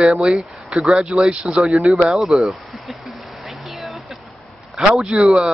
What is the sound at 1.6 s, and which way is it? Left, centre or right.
Speech, centre.